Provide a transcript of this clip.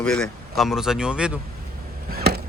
Встановили камеру заднього виду.